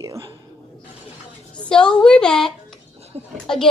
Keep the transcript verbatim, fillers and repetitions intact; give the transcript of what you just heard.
So we're back again.